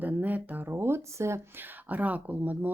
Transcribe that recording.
Не таро, це оракул.